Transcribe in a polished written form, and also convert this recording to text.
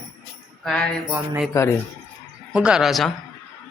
કાંઈ કામ નહીં કર્યું. શું કરો છો?